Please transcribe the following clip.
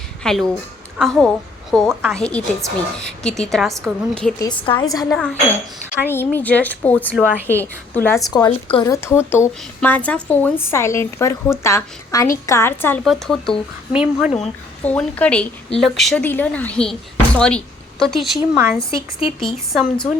Hello. अहो हो, आहे इथेच मी. किती त्रास करून घेतेस? काय झालं आहे? आणि मी जस्ट पोचलो आहे. तुलाच कॉल करत होतो. माझा फोन सायलेंटवर होता आणि कार चालवत होतो मी, म्हणून फोनकडे लक्ष दिलं नाही. सॉरी. तो तिची मानसिक स्थिती समजून.